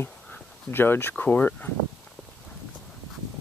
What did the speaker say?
Judge Court.